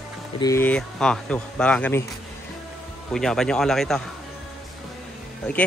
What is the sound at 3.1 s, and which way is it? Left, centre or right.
Speech, centre.